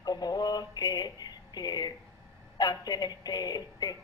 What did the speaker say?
Como vos, que hacen este